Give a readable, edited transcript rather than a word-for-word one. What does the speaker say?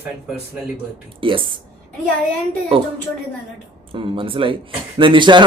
And personal liberty. Yes. എനിക്ക് അറിയാനായിട്ട് ഞാൻ ചോദിച്ചോണ്ടിരുന്നല്ല കേട്ടോ. മനസ്സിലായി. എന്നാ നിഷാൻ.